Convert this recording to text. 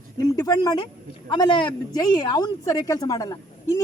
ನಿಮ್ ಡಿಫೆಂಡ್ ಮಾಡಿ. ಆಮೇಲೆ ಜೈ ಅವ್ನು ಸರಿಯಾಗಿ ಕೆಲಸ ಮಾಡಲ್ಲ. ಇನ್ನು.